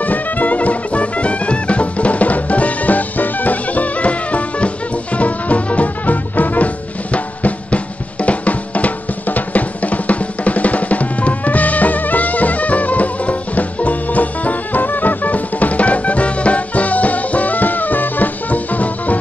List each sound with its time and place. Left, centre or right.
0.0 s music: left